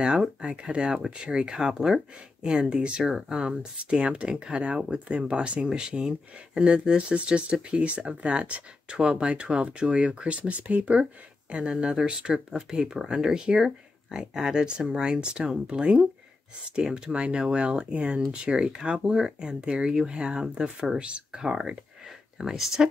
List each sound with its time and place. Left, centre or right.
0.2 s speech: right
21.4 s speech: centre